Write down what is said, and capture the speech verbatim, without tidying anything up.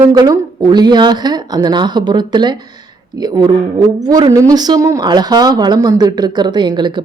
ஒளியாக அந்த நாகபுரத்தில் ஒரு ஒவ்வொரு நிமிஷமும் அழகாக வலம் வந்துட்டு இருக்கிறத எங்களுக்கு.